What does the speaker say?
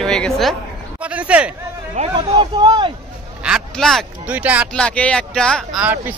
হয়ে গেছে। কত নিছে? 8 লাখ, দুইটা 8 লাখ, এই একটা আর।